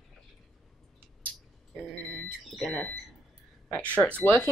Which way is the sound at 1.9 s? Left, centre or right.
Left.